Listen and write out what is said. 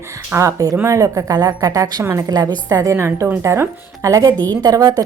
ఆ పెరుమాళ్ యొక్క కటాక్షం మనకి లభిస్తుంది అని అంటూ ఉంటారు. అలాగే దీని తర్వాత.